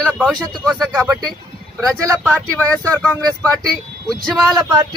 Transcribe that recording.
భవిష్యత్తు కోసం కాబట్టి ప్రజల పార్టీ వైఎస్ఆర్ కాంగ్రెస్ పార్టీ, ఉద్యమాల పార్టీ.